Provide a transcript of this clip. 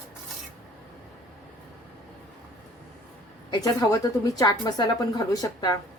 याच्यात हवं तर तुम्ही चाट मसाला पण घालू शकता.